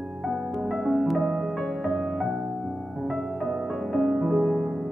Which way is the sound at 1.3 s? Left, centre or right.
Centre.